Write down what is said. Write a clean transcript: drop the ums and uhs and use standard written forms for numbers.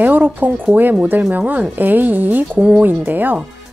에어로폰 고의 모델명은 AE05인데요.